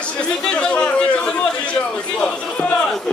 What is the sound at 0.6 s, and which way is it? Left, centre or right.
Speech, centre.